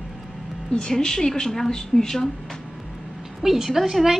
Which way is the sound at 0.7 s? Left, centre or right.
Centre.